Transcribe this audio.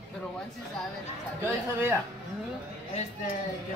Pero Juan sí sabe. Yo sí sabía. Que